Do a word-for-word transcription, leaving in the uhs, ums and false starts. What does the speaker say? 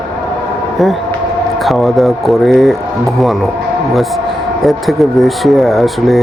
হ্যাঁ, খাওয়া দাওয়া করে ঘুমানো, বাস। এর থেকে বেশি আসলে।